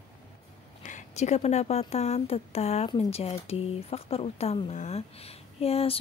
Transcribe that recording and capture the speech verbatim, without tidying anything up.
Jika pendapatan tetap menjadi faktor utama, ya.